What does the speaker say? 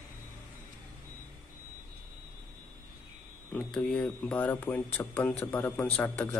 मतलब ये 12.56 से 12.60 तक।